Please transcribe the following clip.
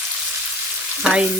Hi.